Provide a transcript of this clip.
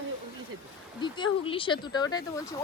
দ্বিতীয় হুগলি সেতুটা, ওটাই তো বলছি।